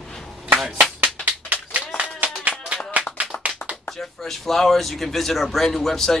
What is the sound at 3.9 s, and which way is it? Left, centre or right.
Speech, centre.